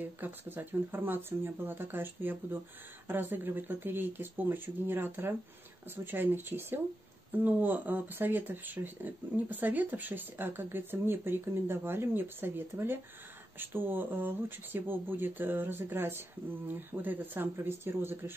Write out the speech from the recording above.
Как сказать, информация у меня была такая, что я буду разыгрывать лотерейки с помощью генератора случайных чисел. Но посоветовавшись, не посоветовавшись, а, как говорится, мне порекомендовали, мне посоветовали, что лучше всего будет разыграть вот этот сам, провести розыгрыш.